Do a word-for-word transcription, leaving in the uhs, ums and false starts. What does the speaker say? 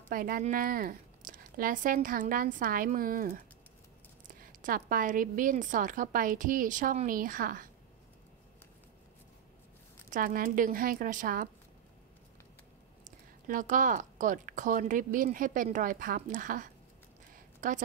ไปด้านหน้า และเส้นทางด้านซ้ายมือ จับปลายริบบิ้นสอดเข้าไปที่ช่องนี้ค่ะ จากนั้นดึงให้กระชับ แล้วก็กดโคนริบบิ้นให้เป็นรอยพับนะคะ ก็จะ